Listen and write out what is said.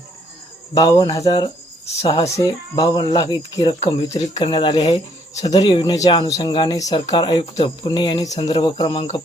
52,652 लाख इतकी रक्कम वितरित करण्यात आली आहे. सदर योजनेच्या अनुषंगाने सरकार आयुक्त, पुणे यांनी संदर्भ क्रमांक.